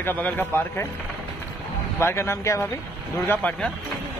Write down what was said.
का बगल का पार्क है। पार्क का नाम क्या है भाभी? दुर्गा पार्क ना।